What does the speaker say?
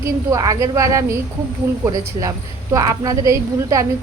কিন্তু আগের বার আমি খুব ভুল করেছিলাম, তো আপনাদের এই ভুলটা আমি